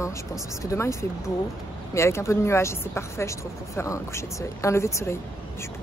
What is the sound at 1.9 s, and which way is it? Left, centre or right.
Speech, centre.